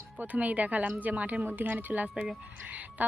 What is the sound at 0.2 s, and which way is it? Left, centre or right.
A woman's voice, right.